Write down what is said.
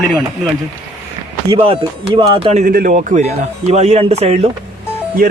ഉള്ളിൽ കാണിച്ചു. ഈ ഭാഗത്താണ് ഇതിന്റെ ലോക്ക് വരിക. ഈ രണ്ട് സൈഡിലും ഈ.